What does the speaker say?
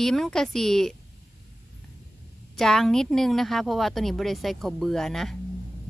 มันก็สิจางนิดนึงนะคะ เพราะว่าตัวนี้บ่ได้ใส่ข้าวเบือนะ